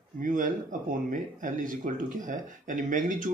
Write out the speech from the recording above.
Mu L upon में L is equal to क्या है, यानी मैग्नीट्यूड।